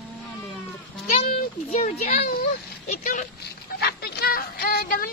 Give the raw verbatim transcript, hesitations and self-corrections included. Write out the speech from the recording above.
Ada yang bertanduk. Yang jauh-jauh itu tapinya eh,